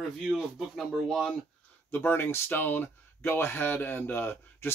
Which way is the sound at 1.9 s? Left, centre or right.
Left.